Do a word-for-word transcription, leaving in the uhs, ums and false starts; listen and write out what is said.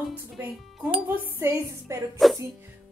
Tudo bem com vocês? Espero que sim.